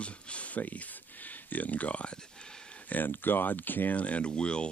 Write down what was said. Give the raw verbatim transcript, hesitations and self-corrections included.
Faith in God. And God can and will.